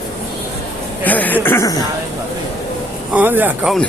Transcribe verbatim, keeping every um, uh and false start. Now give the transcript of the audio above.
အော်ရကောင်းတယ်။